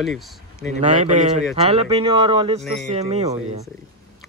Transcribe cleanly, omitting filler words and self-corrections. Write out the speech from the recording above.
Olives नहीं बे, हैलापीनो और olives तो सेम ही हो गया। सही।